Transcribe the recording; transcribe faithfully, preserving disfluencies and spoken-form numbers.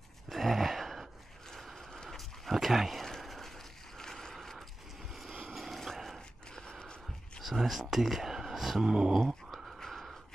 There. Okay. So let's dig some more.